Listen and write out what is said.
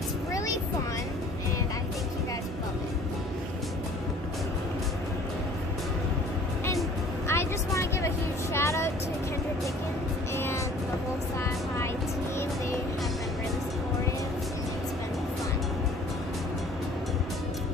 It's really fun, and I think you guys will love it. And I just want to give a huge shout out to Kendra Dickens and the whole SciHi team. They have been really supportive. It's been fun.